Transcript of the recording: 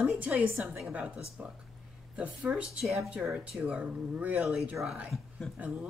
Let me tell you something about this book. The first chapter or two are really dry. I